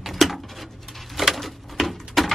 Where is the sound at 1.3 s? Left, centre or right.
Centre.